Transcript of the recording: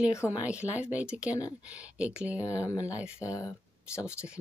Leer gewoon mijn eigen lijf beter kennen. Ik leer mijn lijf zelf te